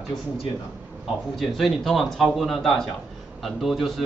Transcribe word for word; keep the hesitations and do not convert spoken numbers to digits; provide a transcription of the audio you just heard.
就附件了，好，附件。所以你通常超过那个大小，很多就是。